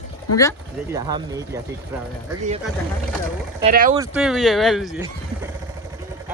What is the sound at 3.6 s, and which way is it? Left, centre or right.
Speech, right.